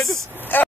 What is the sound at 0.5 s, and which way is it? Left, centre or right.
Speech, left.